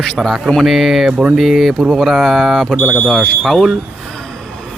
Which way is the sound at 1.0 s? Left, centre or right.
Centre.